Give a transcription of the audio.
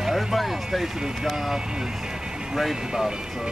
Everybody that's tasted it has gone off and has raved about it. So.